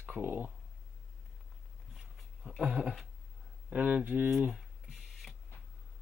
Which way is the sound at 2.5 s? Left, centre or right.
Centre.